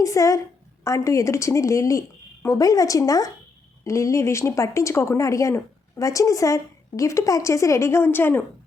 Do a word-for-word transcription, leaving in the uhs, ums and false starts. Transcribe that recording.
Sir అంటూ ఎదురొచ్చింది lily. Mobile వచ్చిందా? Lily విష్ని పట్టించుకోకుండా అడిగాను. వచ్చింది sir, gift pack చేసి రెడీగా ఉంచాను.